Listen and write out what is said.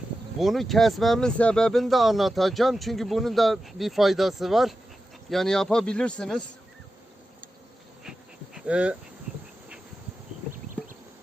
Bunu kesmemin sebebini de anlatacağım. Çünkü bunun da bir faydası var. Yani yapabilirsiniz.